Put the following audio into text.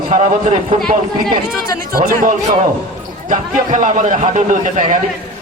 সারা বছরে football, cricket, volleyball সহ জাতীয় খেলা আমাদের হাডুডু, যেটা।